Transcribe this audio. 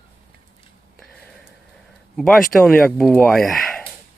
Бачите, он як буває.